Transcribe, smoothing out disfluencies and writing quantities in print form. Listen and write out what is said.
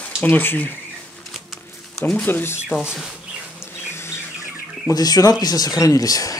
Он очень... Там мусор здесь остался. Вот здесь еще надписи сохранились.